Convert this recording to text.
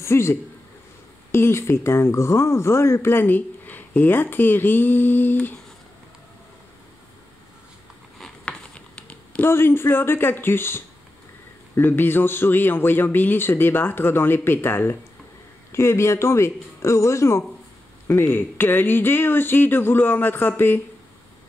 Fusée. Il fait un grand vol plané et atterrit dans une fleur de cactus. Le bison sourit en voyant Billy se débattre dans les pétales. Tu es bien tombé, heureusement. Mais quelle idée aussi de vouloir m'attraper.